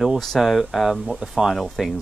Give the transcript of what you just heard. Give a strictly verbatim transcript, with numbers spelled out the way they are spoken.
Also um, what the final things.